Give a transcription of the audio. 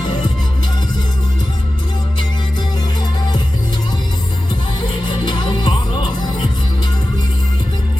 다 알아.